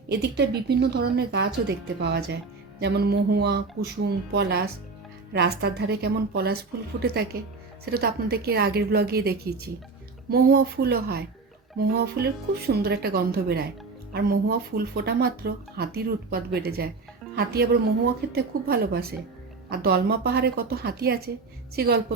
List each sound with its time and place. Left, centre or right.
0.1 s speech: right